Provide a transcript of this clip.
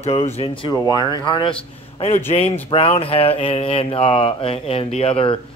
Goes into a wiring harness. I know James Brown and the other